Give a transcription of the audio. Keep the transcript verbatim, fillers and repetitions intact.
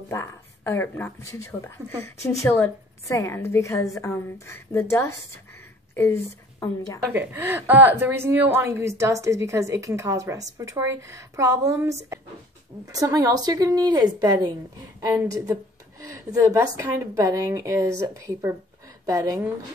Bath, or not chinchilla bath, chinchilla sand, because um, the dust is, um, yeah. Okay, uh, the reason you don't want to use dust is because it can cause respiratory problems. Something else you're gonna need is bedding, and the, the best kind of bedding is paper bedding.